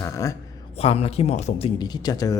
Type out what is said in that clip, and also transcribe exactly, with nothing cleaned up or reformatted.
หาความรักที่เหมาะสมสิ่งดีที่จะเจอ